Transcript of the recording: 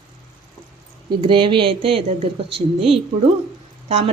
ఈ గ్రేవీ అయితే దగ్గరకు వచ్చింది. ఇప్పుడు తామర.